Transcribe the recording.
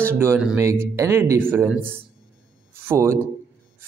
Don't make any difference. Fourth,